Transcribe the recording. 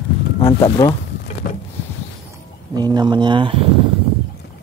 Mantap bro. Ini namanya.